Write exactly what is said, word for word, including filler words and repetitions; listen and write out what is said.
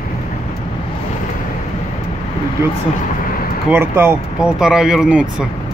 Придется квартал полтора вернуться.